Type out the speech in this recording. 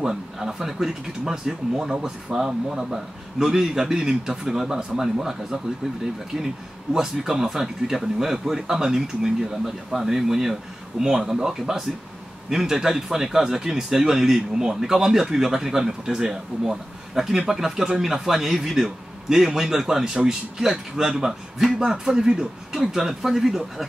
Anafanya kweli hiki kitu, mbona sijawahi kumuona huko, sifahamu, umeona bana. Ndio mimi ikabidi nimtafute, kama bana, samahani, nimeona kazi zako ziko hivi na hivi, lakini huwa sijui kama unafanya kitu hiki hapa ni wewe kweli ama ni mtu mwingine. Akamwambia hapana, mimi mwenyewe, umeona. Akamwambia okay, basi mimi nitahitaji tufanye kazi, lakini sijajua ni lini, umeona. Nikamwambia tu hivyo, lakini nikawa nimepotezea, umeona. Lakini mpaka nafikia tu mimi nafanya hii video, yeye mwenyewe ndo alikuwa ananishawishi kila kitu bana, vipi bana, tufanye video, kila kitu tufanye video.